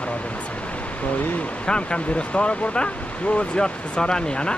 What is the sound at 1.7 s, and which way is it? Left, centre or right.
Speech, left.